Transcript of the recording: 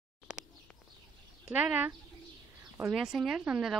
Clara, os voy a enseñar dónde la